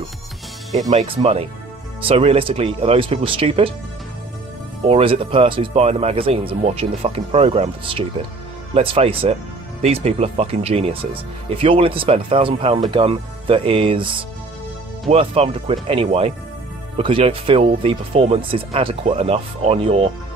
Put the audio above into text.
It makes money. So realistically, are those people stupid? Or is it the person who's buying the magazines and watching the fucking programme that's stupid? Let's face it, these people are fucking geniuses. If you're willing to spend £1,000 on a gun that is worth 500 quid anyway, because you don't feel the performance is adequate enough on your